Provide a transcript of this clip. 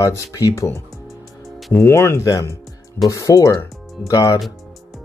God's people. Warn them before God.